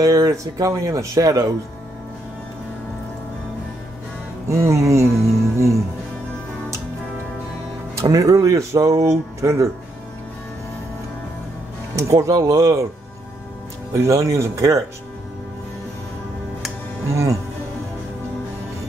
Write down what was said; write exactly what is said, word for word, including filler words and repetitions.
There, it's kind of in the shadows. Mm-hmm. I mean, it really is so tender. Of course, I love these onions and carrots. Mm.